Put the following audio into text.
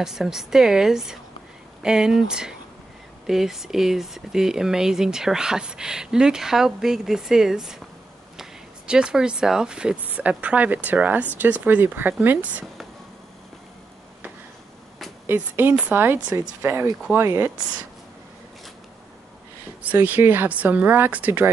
Have some stairs, and this is the amazing terrace. Look how big this is. It's just for yourself. It's a private terrace just for the apartment. It's inside, so it's very quiet. So here you have some racks to dry.